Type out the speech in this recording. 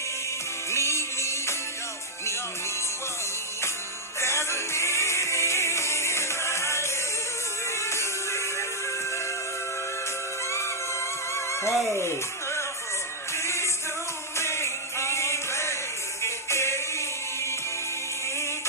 Meet me, meet me. There's a meeting right here. Hey. Please don't make me wait.